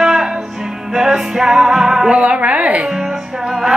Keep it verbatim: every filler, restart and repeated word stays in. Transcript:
In the sky. Well, all right.